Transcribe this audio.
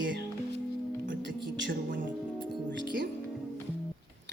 Ось такі червоні кульки.